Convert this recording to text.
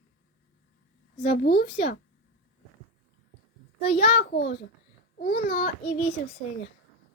Забувся? То я ходжу. Уно і вісім синіх.